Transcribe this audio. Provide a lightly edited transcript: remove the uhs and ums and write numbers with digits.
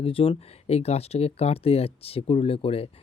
একজন এই গাছটাকে কাটতে যাচ্ছে কুড়ুলে করে।